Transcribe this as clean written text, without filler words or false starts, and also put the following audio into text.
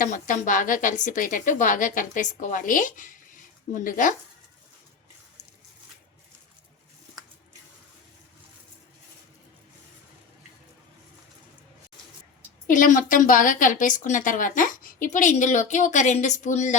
మొత్తం బాగా కలిసిపోయేటట్టు బాగా కలిపేసుకోవాలి ముందుగా. ఇలా మొత్తం బాగా కలిపేసుకున్న తర్వాత ఇప్పుడు ఇందులోకి ఒక 2 స్పూన్ల